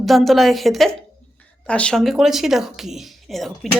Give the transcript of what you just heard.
দুর্দান্ত লাগে খেতে। তার সঙ্গে করেছি দেখো কি, এই দেখো পিঠে।